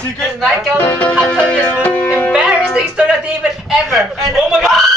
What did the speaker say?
His nightgown, I tell you this most embarrassing story of David ever. And oh my god!